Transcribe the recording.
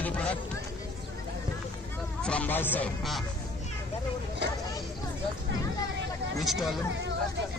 Product from boys side. Which 12?